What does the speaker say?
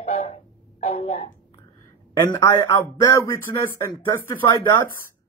Allah. And I have bear witness and testified that.